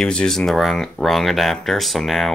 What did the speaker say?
He was using the wrong adapter, so now